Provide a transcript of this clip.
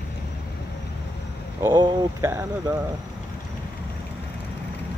Oh, Canada.